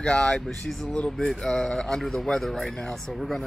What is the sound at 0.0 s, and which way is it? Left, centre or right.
Speech, centre.